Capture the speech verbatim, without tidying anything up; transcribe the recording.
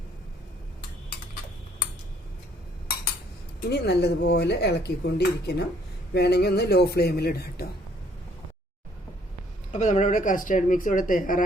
ഇനി നല്ലതുപോലെ ഇളക്കിക്കൊണ്ടിരിക്കണം. വേണമെങ്കിൽ ഒന്ന് ലോ ഫ്ലെയിമിൽ ഇടാം കേട്ടോ. അപ്പോൾ നമ്മുടെ ഇവിടെ കസ്റ്റാർഡ് മിക്സ് ഇവിടെ തയ്യാറായി.